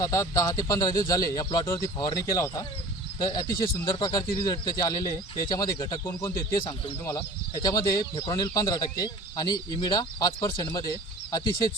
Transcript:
आता 10 ते 15 दिवस झाले या प्लॉटवरती फवारणी केला होता, तर अतिशय सुंदर प्रकारचे रिझल्ट त्याचे आलेले आहे. त्याच्यामध्ये घटक कोणकोणते ते सांगतो मी तुम्हाला. याच्यामध्ये फेप्रॉनिल 15% आणि इमिडा 5%मध्ये अतिशय.